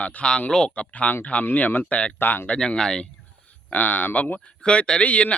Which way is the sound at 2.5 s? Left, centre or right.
Centre.